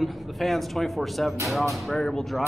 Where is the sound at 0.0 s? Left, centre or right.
Centre.